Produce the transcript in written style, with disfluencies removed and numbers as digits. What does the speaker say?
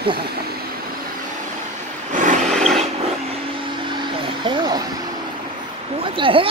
The hell? What the hell?